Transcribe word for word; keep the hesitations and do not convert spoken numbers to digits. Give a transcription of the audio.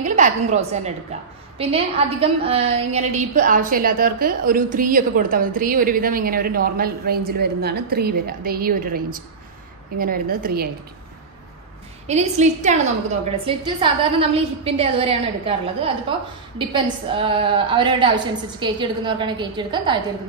ബാക്കും ക്രോസ് തന്നെ എടുക്കുക. പിന്നെ അധികം ഇങ്ങനെ ഡീപ്പ് ആവശ്യമില്ലാത്തവർക്ക് ഒരു ത്രീ ഒക്കെ കൊടുത്താൽ മതി. ത്രീ ഒരുവിധം ഇങ്ങനെ ഒരു നോർമൽ റേഞ്ചിൽ വരുന്നതാണ് ത്രീ വരിക. അത് ഈ ഒരു റേഞ്ച് ഇങ്ങനെ വരുന്നത് ത്രീ ആയിരിക്കും. ഇനി സ്ലിറ്റ് ആണ് നമുക്ക് നോക്കേണ്ടത്. സ്ലിറ്റ് സാധാരണ നമ്മൾ ഈ ഹിപ്പിന്റെ അതുവരെയാണ് എടുക്കാറുള്ളത്. അതിപ്പോൾ ഡിപ്പെൻസ് അവരവരുടെ ആവശ്യം അനുസരിച്ച് കയറ്റി എടുക്കുന്നവർക്കാണെങ്കിൽ കയറ്റി എടുക്കാം, താഴ്ത്തി എടുക്കുന്നവർക്ക്.